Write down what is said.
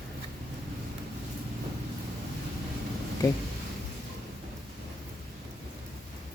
Okay.